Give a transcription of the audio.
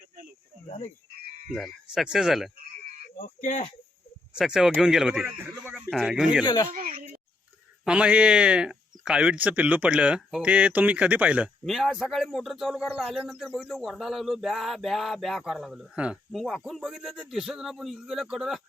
झालं, सक्सेस झालं. Okay. Success घेऊन गेलं होते. हां, घेऊन गेलं. मामा, हे काळवीटचं पिल्लू पडलं ते तुम्ही कधी पाहिलं? मी आज सकाळी मोटर चालू करायला आल्यानंतर बघितलं, ओरडा लागलो, ब्या ब्या ब्या करायला लागलो. मग वाकून बघितलं तर दिसत ना, पण इकडे कडला.